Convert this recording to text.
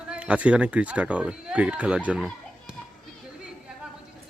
আজকে এখানে ক্রিজ কাটা হবে ক্রিকেট খেলার জন্য।